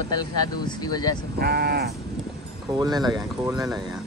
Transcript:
बोतल शायद दूसरी वजह से। हाँ। खोलने लगे हैं, खोलने लगे हैं।